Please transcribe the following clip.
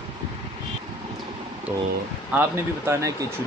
तो आपने भी बताना है कि।